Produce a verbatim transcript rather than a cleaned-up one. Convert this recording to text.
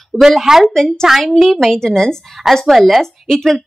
will help in timely maintenance as well as it will